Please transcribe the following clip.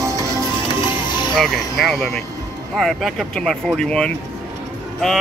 Okay, now let me. All right, back up to my 41.